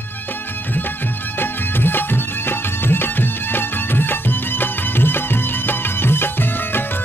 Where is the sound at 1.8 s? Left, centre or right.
Left.